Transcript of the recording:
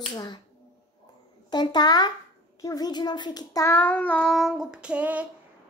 Lá. Tentar que o vídeo não fique tão longo, porque.